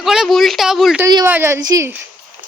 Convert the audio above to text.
کولے بلٹ آ، بلٹ دی آواز آ رہی سی۔